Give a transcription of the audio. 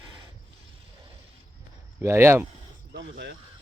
व्यायाम.